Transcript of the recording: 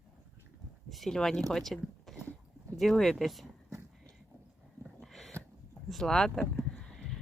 Сільва не хоче ділитись. Злата.